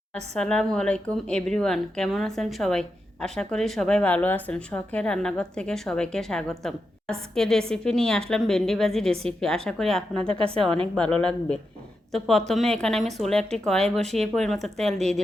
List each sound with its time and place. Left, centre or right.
0.3 s a woman's voice: centre
10.2 s a woman's voice: right
10.9 s a woman's voice: centre